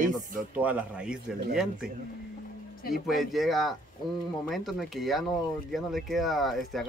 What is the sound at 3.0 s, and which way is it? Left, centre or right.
Speech, centre.